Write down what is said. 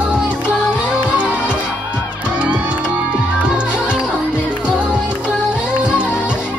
We fall in love? How long before we fall in love?